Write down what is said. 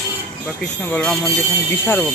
বা কৃষ্ণ বলরাম মন্দির এখানে বিশাল।